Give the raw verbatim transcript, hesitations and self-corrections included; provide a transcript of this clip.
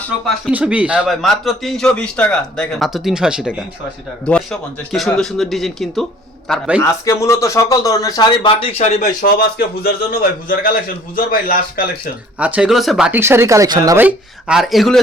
পাঁচশো। তিনশো বিশ। হ্যাঁ ভাই, মাত্র তিনশো বিশ টাকা দেখেন। মাত্র তিনশো আশি টাকা। তিনশো আশি টাকা, দোয়া- একশো পঞ্চাশ। কি সুন্দর সুন্দর ডিজাইন কিন্তু। তার ভাই আজকে মূলত সকল ধরনের শাড়ি, বাটিক শাড়ি ভাই সব আজকে পূজার জন্য ভাই, পূজার কালেকশন, পূজার ভাই লাস্ট কালেকশন। আচ্ছা, এগুলো হচ্ছে বাটিক শাড়ি কালেকশন না ভাই? আর এগুলো।